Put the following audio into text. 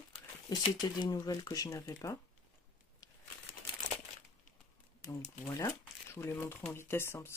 Et c'était des nouvelles que je n'avais pas. Donc voilà, je vous les montre en vitesse hein, parce